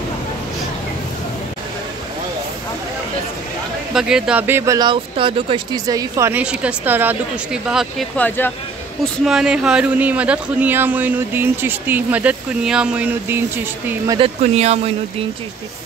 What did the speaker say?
बगिरदाबे बला उफ्ताद कश्ती ज़ईफ़ाने शिकस्ता राद कुश्ती बहक़ ख्वाजा उस्मान हारूनी मदद कुनिया मोइनुद्दीन चिश्ती मदद कुनिया मोइनुद्दीन चिश्ती मदद कुनिया मोइनुद्दीन चिश्ती।